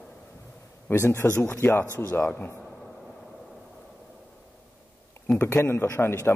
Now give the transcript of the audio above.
Wir sind versucht, Ja zu sagen. Und bekennen wahrscheinlich damit.